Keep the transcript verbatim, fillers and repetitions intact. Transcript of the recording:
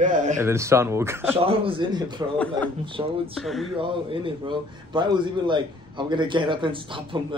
Yeah. And then Sean woke up. Sean was in it, bro. Like, Sean was, Sean, we were all in it, bro. Brian was even like, I'm gonna get up and stop him.